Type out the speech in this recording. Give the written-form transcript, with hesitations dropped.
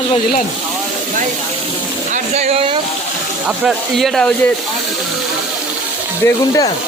দিলেন আর যাই হোক, আপনার ইয়েটা ওই যে বেগুনটা।